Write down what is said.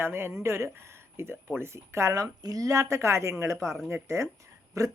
എന്റെ ഒരു ഇത് പോളിസി. കാരണം ഇല്ലാത്ത കാര്യങ്ങൾ പറഞ്ഞിട്ട്.